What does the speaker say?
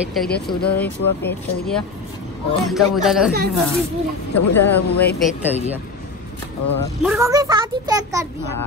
कर दिया, चूड़ा पूरा पैक कर दिया और कबूतर पूरा ही पैक कर दिया और मुर्गों के साथ ही पैक कर दिया। हाँ।